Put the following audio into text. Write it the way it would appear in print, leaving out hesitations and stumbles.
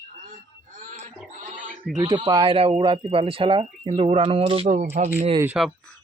দুইটো পায়রা উড়াতে পারলে শালা, কিন্তু উড়ানোর মতো তো সব নেই সব।